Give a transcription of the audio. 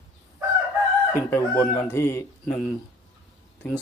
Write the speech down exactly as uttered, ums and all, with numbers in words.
ขึ้นไปอุบลวันที่หนึ่ง ถึง